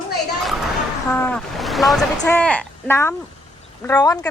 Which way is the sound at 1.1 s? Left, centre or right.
Centre.